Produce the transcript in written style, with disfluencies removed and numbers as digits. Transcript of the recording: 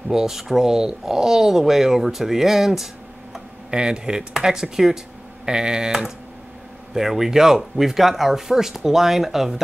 We'll scroll all the way over to the end and hit execute, and there we go. We've got our first line of